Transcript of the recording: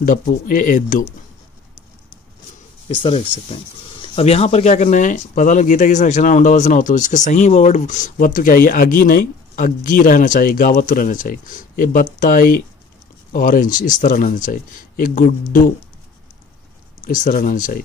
डप्पू, ये एद्दू, इस तरह लिख सकते हैं। अब यहाँ पर क्या करना है, పదాలు గీత గీసిన అక్షరాలు ఉండవలసిన వత్తు, इसका सही वर्ड वत्तु क्या है, ये अगी नहीं, अग्गी रहना चाहिए, गावत्तु रहना चाहिए। ये बत्ताई ऑरेंज इस तरह रहना चाहिए। ये गुड्डू इस तरह रहना चाहिए।